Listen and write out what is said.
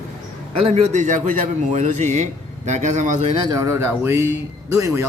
အဲ့လိုမျိုးသေချာခွဲခြားပြီးမဝယ်လို့ရှိရင်ဒါ customer ဆိုရင်လည်းကျွန်တော်တို့ဒါအဝေးသူ့အိမ်ကိုရောက်။